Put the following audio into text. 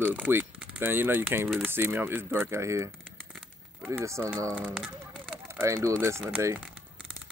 Little quick thing. You know you can't really see me. It's dark out here. But it's just some, I ain't do a lesson today.